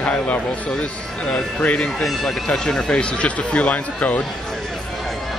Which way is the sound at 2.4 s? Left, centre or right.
Centre.